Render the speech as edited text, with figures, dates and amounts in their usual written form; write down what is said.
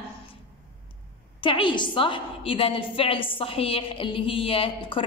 تعيش، صح؟ إذا الفعل الصحيح اللي هي.